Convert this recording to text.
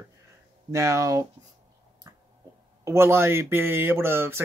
Now, will I be able to